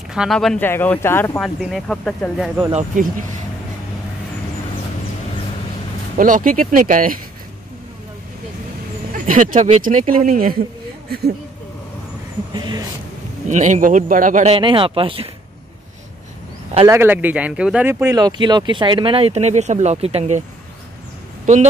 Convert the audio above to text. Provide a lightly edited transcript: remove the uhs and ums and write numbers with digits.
खाना बन जाएगा वो, 4-5 दिन एक हफ्ता चल जाएगा वो लौकी। वो लौकी कितने का है? अच्छा, बेचने के लिए नहीं है? नहीं, बहुत बड़ा बड़ा है ना यहाँ पर, अलग अलग डिजाइन के। उधर भी पूरी लौकी लौकी साइड में ना, जितने भी सब लौकी टंगे। तुम।